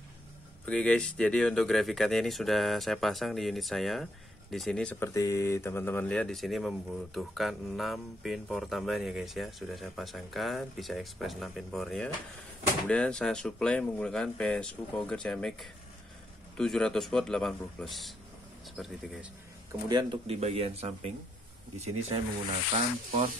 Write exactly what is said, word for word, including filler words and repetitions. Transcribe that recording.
Oke guys, jadi untuk graphic cardnya ini sudah saya pasang di unit saya. Di sini seperti teman-teman lihat, di sini membutuhkan enam pin power tambahan ya guys ya. Sudah saya pasangkan P C I Express enam pin powernya. Kemudian saya supply menggunakan P S U Poger C M X tujuh ratus watt delapan puluh plus. Seperti itu guys. Kemudian untuk di bagian samping, di sini saya menggunakan port